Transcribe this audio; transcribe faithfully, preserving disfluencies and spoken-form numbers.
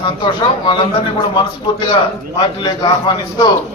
సంతోషం. వాళ్ళందరినీ కూడా మనస్ఫూర్తిగా పార్టీలోకి ఆహ్వానిస్తూ.